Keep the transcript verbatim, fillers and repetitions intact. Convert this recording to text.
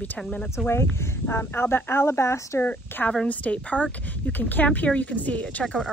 ten minutes away. Um, Alabaster Caverns State Park. You can camp here. You can see, check out our